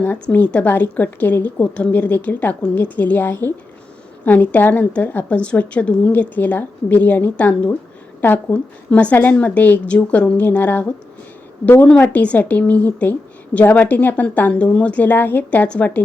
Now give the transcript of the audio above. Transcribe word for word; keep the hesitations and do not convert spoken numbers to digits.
मी इथं बारीक कट केलेली कोथिंबीर देखील टाकून घेतलेली आहे आणि त्यानंतर आपण स्वच्छ धुवून घेतलेला बिर्याणी तांदूळ टाकून मसाल्यांमध्ये एकजीव करून घेणार आहोत. दोन वाटीसाठी मी इथे ज्या वाटीने आपण तांदूळ मोजलेला आहे त्याच वाटीने.